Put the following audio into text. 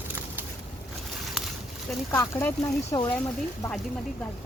त्यांनी काकड्या आहेत ना, ही शेवळ्यामध्ये भाजीमध्ये घालतात.